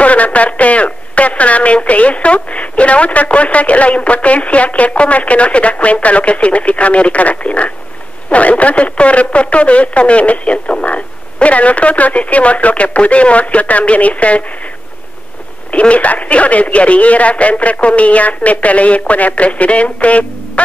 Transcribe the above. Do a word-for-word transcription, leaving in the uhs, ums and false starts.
Por una parte, personalmente eso, y la otra cosa, que la impotencia, que cómo es que no se da cuenta lo que significa América Latina. No, entonces por, por todo eso me, me siento mal. Mira, nosotros hicimos lo que pudimos, yo también hice mis acciones guerrilleras, entre comillas, me peleé con el presidente.